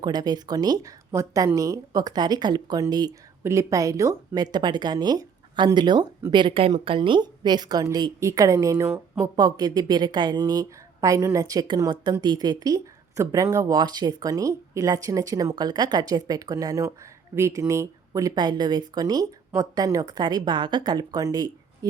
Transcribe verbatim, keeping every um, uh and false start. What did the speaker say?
కూడా వేసుకొని మొత్తాన్ని ఒకసారి కలుపుకోండి. ఉల్లిపాయలు మెత్తపడగానే అందులో బీరకాయ ముక్కల్ని వేసుకోండి. ఇక్కడ నేను ముప్పావు కేజీ బీరకాయల్ని పైనున్న చెక్కును మొత్తం తీసేసి శుభ్రంగా వాష్ చేసుకొని ఇలా చిన్న చిన్న ముక్కలుగా కట్ చేసి పెట్టుకున్నాను. వీటిని ఉల్లిపాయల్లో వేసుకొని మొత్తాన్ని ఒకసారి బాగా కలుపుకోండి.